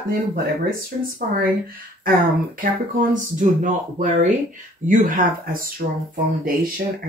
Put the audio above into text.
Whatever is transpiring, Capricorns, do not worry. You have a strong foundation.